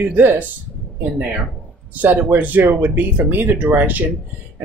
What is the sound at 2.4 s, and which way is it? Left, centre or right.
Speech, right.